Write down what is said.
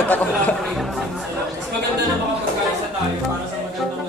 Collaborate since mas maganda na makapagkaisa tayo para sa magandang